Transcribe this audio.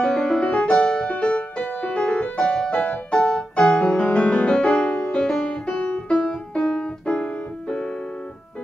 (no speech)